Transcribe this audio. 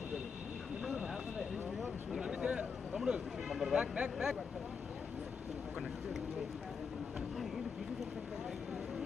తమ్ముడు, back back back.